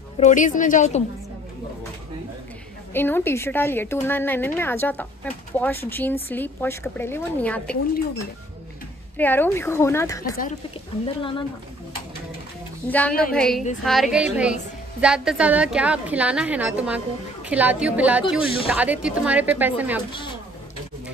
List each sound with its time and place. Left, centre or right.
0.2 s a woman's voice: left
2.9 s a woman's voice: centre
9.1 s a woman's voice: centre
12.8 s a woman's voice: centre